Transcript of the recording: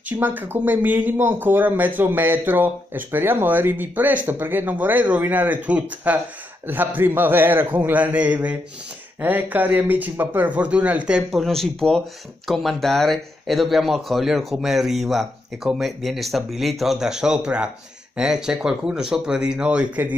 Ci manca come minimo ancora mezzo metro e speriamo arrivi presto, perché non vorrei rovinare tutta la primavera con la neve. Cari amici, ma per fortuna il tempo non si può comandare e dobbiamo accoglierlo come arriva e come viene stabilito da sopra. C'è qualcuno sopra di noi che